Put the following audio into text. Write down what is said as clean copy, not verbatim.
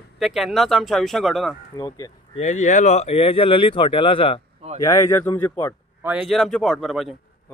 ते केन्नाच आमच्या आयुश्यान घडना. ओके, हे जे ललित हॉटेल आसा ह्या हेजेर तुमचें पोट? हय, हेजेर आमचें पोट भरपाचें.